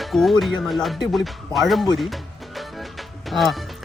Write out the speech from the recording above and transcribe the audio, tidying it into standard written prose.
കോരിയ നല്ല അടിപൊളി പഴംപൊരി. ആ.